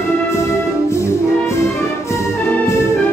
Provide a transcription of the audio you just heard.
(no speech)